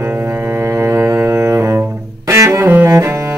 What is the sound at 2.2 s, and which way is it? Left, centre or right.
Music, right.